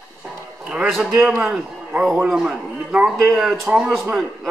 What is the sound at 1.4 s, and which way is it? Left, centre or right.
Speech, centre.